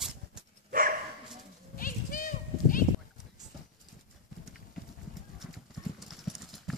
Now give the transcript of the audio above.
8-2. 8.